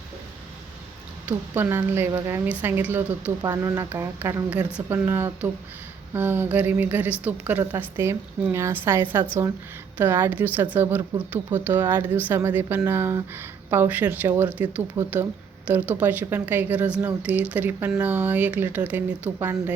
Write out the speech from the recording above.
तूप पण आणलं आहे बघा. मी सांगितलं होतं तूप आणू नका, कारण घरचं पण तूप घरी मी घरीच तूप करत असते साय साचून. तर 8 दिवसाचं भरपूर तूप होतं. 8 दिवसामध्ये पण पावशेरच्या वरती तूप होतं. तर तुपाची पण काही गरज नव्हती, तरी पण 1 लिटर त्यांनी तूप आणलं.